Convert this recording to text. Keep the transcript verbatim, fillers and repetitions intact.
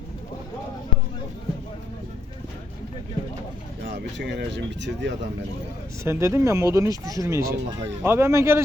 Ya bütün enerjimi bitirdi adam benim ya. Sen dedim ya modunu hiç düşürmeyeceksin. Vallahi ya. Abi hemen gel.